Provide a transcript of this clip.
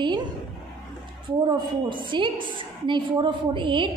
3, 4 और 4 6, नहीं 4 और 4 8।